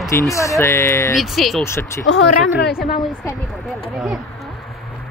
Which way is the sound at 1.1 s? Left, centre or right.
Centre.